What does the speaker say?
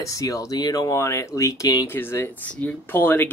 Sealed, and you don't want it leaking because you pull it again.